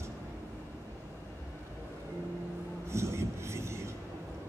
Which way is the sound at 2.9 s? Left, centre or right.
Right.